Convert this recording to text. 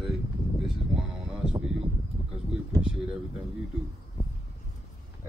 This is one on us for you because we appreciate everything you do.